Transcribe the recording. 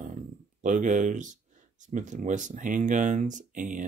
logos, Smith & Wesson handguns, and